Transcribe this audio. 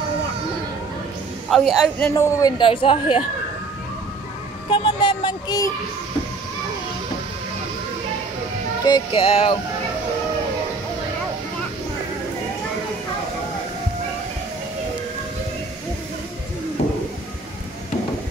Oh, you're opening all the windows, are you? Come on then, monkey. Good girl.